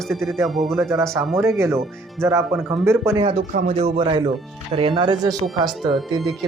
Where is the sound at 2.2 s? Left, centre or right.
Centre.